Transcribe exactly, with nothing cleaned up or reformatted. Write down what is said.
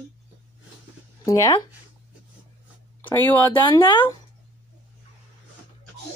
Yeah? Are you all done now?